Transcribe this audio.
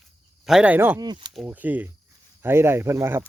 ไถได้เนาะ โอเค ไถได้เพิ่นว่าครับ